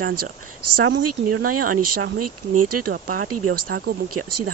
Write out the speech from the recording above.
जान्छ। सामूहिक निर्णय अनि सामूहिक नेतृत्व पार्टी व्यवस्थाको मुख्य सिद्धान्त।